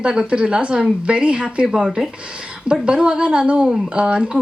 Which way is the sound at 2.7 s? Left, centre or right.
Right.